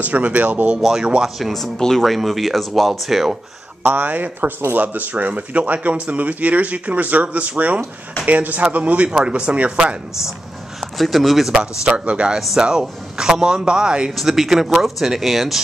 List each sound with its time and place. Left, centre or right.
0.0 s speech: right
0.7 s speech: centre
1.4 s speech: centre
3.8 s speech: right
11.0 s speech: centre
11.9 s speech: right
14.1 s speech: centre